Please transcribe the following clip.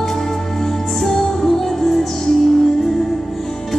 做我的情人。